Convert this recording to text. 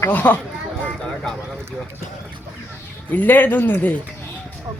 Ille dun de.